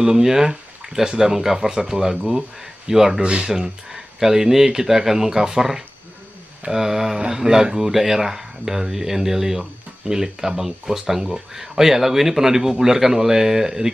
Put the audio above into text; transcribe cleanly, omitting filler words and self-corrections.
Sebelumnya kita sudah mengcover satu lagu, You Are The Reason. Kali ini kita akan mengcover lagu daerah dari Ende Lio milik Abang Kostanggo. Oh ya, lagu ini pernah dipopulerkan oleh.